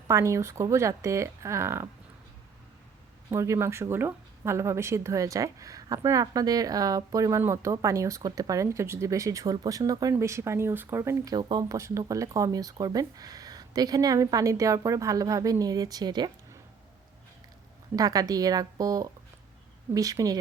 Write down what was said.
পানি ইউজ করব যাতে মুরগির মাংসগুলো ভালোভাবে সিদ্ধ হয়ে যায়। আপনারা আপনাদের পরিমাণ মতো পানি ইউজ করতে পারেন। কেউ যদি বেশি ঝোল পছন্দ করেন বেশি পানি ইউজ করবেন, কেউ কম পছন্দ করলে কম ইউজ করবেন। তো এখানে আমি পানি দেওয়ার পরে ভালোভাবে নেড়ে ছেড়ে ঢাকা দিয়ে রাখবো 20 মিনিট।